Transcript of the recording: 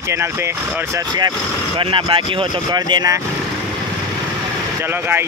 Channel पे, और subscribe करना बाकी हो तो कर देना। चलो गाइस।